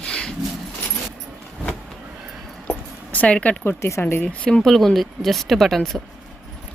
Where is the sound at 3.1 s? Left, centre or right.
Centre.